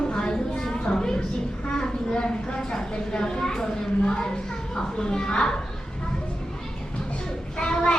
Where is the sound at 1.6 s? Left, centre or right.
Centre.